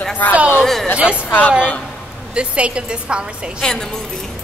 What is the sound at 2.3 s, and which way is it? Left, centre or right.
A woman's voice, right.